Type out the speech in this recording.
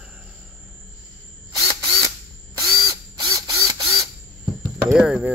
Very, very